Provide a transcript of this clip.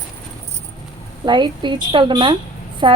Light peach colour ma'am.